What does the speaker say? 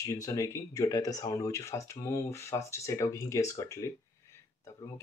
ଜିନିଷ ନେଇକି ଯେଉଁଟା ଏତେ ସାଉଣ୍ଡ ହେଉଛି। ଫାଷ୍ଟ ମୁଁ ସେଇଟାକୁ ହିଁ ଗେସ୍ କରିଥିଲି। ତାପରେ ମୁଁ।